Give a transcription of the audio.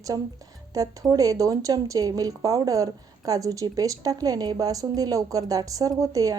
त्यात थोडे 2 चमचे मिल्क पावडर, काजूची पेस्ट टाकल्याने बासुंदी लवकर दाटसर होते.